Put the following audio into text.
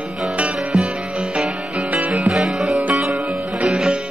(no speech)